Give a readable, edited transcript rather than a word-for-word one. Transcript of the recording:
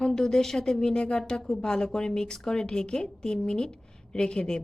এখন দুধের সাথে ভিনেগারটা খুব ভালো করে মিক্স করে ঢেকে 3 মিনিট রেখে দেব।